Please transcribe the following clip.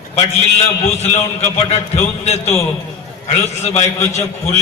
बाटलीला bush लावून कपाटात ठेवून देतो. हळूच बायकोच्या खोली.